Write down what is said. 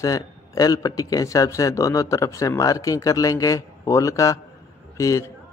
L पट्टी के हिसाब से दोनों तरफ से मार्किंग कर लेंगे होल का। फिर।